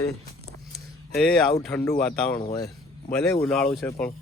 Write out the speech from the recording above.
એ આવું ઠંડુ વાતાવરણ હોય, ભલે ઉનાળો છે પણ.